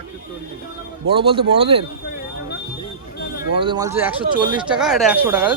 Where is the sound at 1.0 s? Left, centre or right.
Centre.